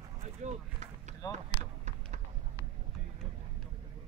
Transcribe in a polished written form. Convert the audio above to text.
E loro filo.